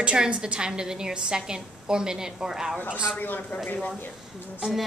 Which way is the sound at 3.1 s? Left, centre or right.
Left.